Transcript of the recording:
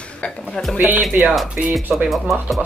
Kaikki mun Piip ja Piip sopivat mahtavasti.